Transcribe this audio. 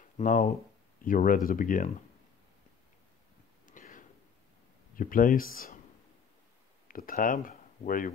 Now you're ready to begin. You place the tab where you